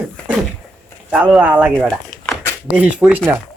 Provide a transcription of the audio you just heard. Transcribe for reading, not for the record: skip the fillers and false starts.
চালু লাগে বেটা, দেখিস পড়িস না।